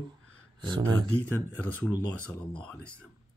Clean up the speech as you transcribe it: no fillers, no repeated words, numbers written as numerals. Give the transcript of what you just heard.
Traditën e Rasulullah sallallahu alaihi wasallam.